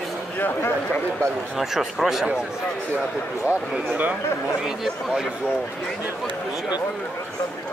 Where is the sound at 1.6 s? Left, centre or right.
Centre.